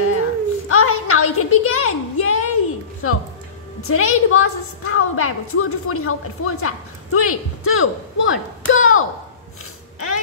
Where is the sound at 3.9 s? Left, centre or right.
Left.